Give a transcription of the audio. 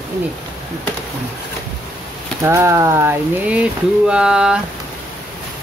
Ini. Nah, ini dua.